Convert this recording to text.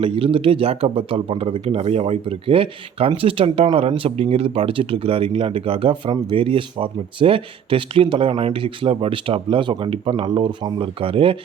இருந்துட்டு ஜேக்கப் பெத்தால் பண்ணுறதுக்கு நிறைய வாய்ப்பு இருக்குது. கன்சிஸ்டண்ட்டான ரன்ஸ் அப்படிங்கிறது இப்போ அடிச்சிட்டு இருக்கிறார் இங்கிலாந்துக்காக from various formats. டெஸ்ட்லேயும் தலைவர் 96இல் படிச்சிட்டாப்ல. ஸோ கண்டிப்பாக நல்ல ஒரு ஃபார்மில் இருக்கார்.